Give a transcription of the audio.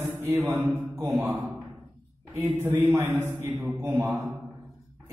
A1 comma A3 minus A2 comma.